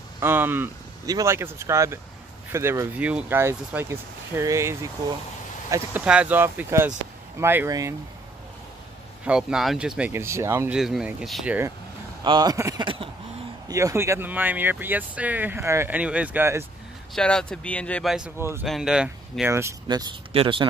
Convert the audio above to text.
Leave a like and subscribe for the review, guys. This bike is crazy cool. I took the pads off because it might rain. Hope not. I'm just making sure. I'm just making sure. Yo, we got the Miami Ripper. Yes, sir. All right. Anyways, guys, shout out to B&J Bicycles, and yeah, let's get us in.